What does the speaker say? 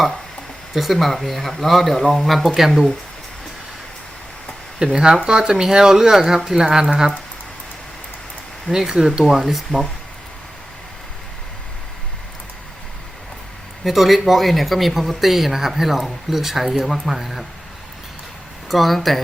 จะขึ้นมาแบบนี้นะครับ แล้วเดี๋ยวลองรันโปรแกรมดู เห็นไหมครับ ก็จะมีให้เราเลือกครับทีละอันนะครับ นี่คือตัว list box ในตัว list box เองเนี่ยก็มี property นะครับ ให้เราเลือกใช้เยอะมากมายนะครับ ก็ตั้งแต่